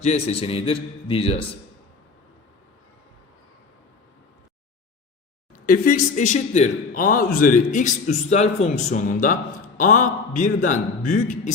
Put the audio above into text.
C seçeneğidir diyeceğiz. Fx eşittir a üzeri x üstel fonksiyonunda a 1'den büyük.